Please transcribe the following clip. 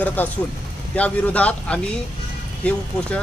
करत असून त्याविरोधात आम्ही हे उपोषण.